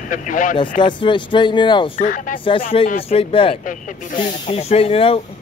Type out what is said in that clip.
Now start straightening it out. Start straightening straight back. Can you straighten it out?